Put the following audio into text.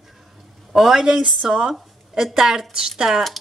Olhem só, a tarte está